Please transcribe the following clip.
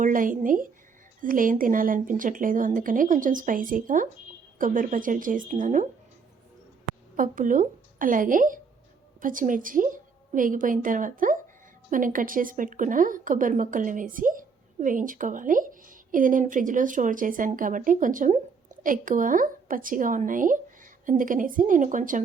Cold అయింది, అసలు ఏం తినాలనిపించట్లేదు. అందుకనే కొంచెం స్పైసీగా కొబ్బరి పచ్చడి చేస్తున్నాను. పప్పులు అలాగే పచ్చిమిర్చి వేగిపోయిన తర్వాత మనం కట్ చేసి పెట్టుకున్న కొబ్బరి ముక్కల్ని వేసి వేయించుకోవాలి. ఇది నేను ఫ్రిడ్జ్లో స్టోర్ చేశాను కాబట్టి కొంచెం ఎక్కువ పచ్చిగా ఉన్నాయి, అందుకనేసి నేను కొంచెం.